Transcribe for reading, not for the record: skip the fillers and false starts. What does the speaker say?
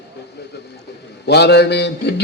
వారిని.